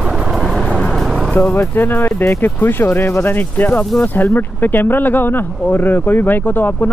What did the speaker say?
तो बच्चे ना भाई देख के खुश हो रहे हैं, पता नहीं क्या। तो आपके पास हेलमेट पे कैमरा लगा हो ना और कोई भी बाइक हो तो आपको ना।